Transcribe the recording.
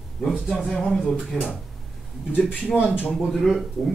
연습장 사용하면서 어떻게 해라? 이제 필요한 정보들을.